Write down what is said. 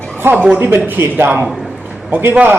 ข้อมูลที่เป็นขีดดำ ผมคิดว่า